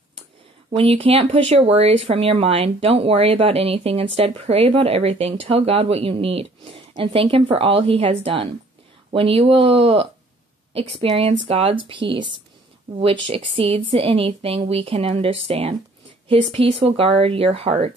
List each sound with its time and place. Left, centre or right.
0.7 s speech: right